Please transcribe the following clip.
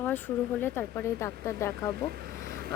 হওয়া শুরু হলে তারপরে ডাক্তার দেখাবো।